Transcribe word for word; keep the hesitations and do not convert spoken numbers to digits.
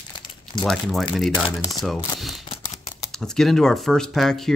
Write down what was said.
Black and white mini diamonds. So let's get into our first pack here.